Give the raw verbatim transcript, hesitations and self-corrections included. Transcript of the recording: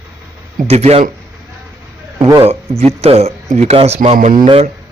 दिव्यांग व वित्त विकास महामंडळ.